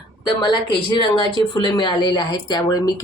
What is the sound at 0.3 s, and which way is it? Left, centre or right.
A woman's voice, centre.